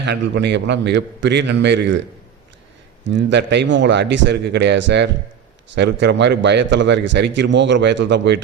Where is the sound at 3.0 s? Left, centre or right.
Right.